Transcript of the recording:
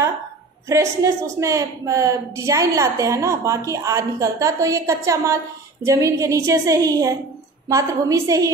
Freshness उसमें design लाते हैं ना। बाकी निकलता तो ये कच्चा माल ज़मीन के नीचे से ही है, मातृभूमि से ही।